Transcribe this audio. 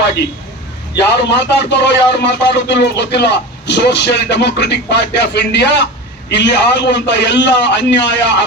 ಯಾರು ಮಾತಾಡ್ತಾರೋ ಯಾರು ಮಾತಾಡೋದಿಲ್ವೋ ಗೊತ್ತಿಲ್ಲ. Social Democratic Party of India ಇಲ್ಲಿ ಆಗುವಂತ ಎಲ್ಲ ಅನ್ಯಾಯ.